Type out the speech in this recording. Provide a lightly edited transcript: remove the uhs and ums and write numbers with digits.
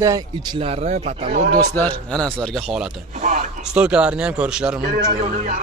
Ichlari, потолок, do'stlar, ana sizlarga holati. Стойка larini ham ko'rishlari mumkin.